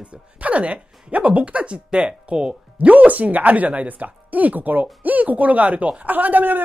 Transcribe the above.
ですよ。ただね、やっぱ僕たちって、こう、良心があるじゃないですか。いい心。いい心があると、あ、ダメダメ。